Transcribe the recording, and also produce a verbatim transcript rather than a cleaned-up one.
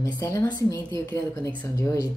Nome é Célia Nascimento e o Criando Conexão de hoje.